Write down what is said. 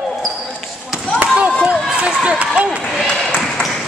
Go, Colton, sister! Oh!